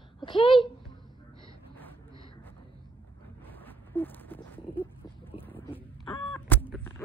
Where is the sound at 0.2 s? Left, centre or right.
Centre.